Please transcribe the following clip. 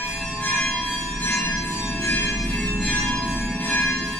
(no speech)